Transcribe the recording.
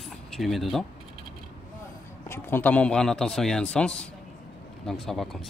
Tu le mets dedans. Tu prends ta membrane, attention, il y a un sens. Donc ça va comme ça.